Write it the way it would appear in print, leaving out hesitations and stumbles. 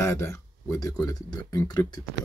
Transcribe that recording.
Data, what they call it, the encrypted.